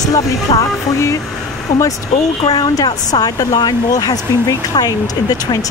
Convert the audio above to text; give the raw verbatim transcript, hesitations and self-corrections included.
Lovely plaque for you. Almost all ground outside the line wall has been reclaimed in the twenty.